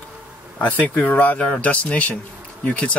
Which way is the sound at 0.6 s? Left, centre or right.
Left.